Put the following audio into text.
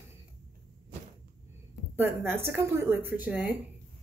But that's a complete look for today.